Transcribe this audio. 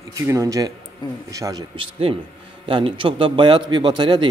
2 gün önce şarj etmiştik, değil mi? Yani çok da bayat bir batarya değil.